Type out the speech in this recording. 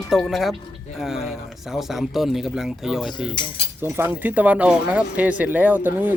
ตกนะครับ เสาสามต้นนี่กำลังทยอยเทส่วนฝั่งทิศตะวันออกนะครับ เทเสร็จแล้วตอนนี้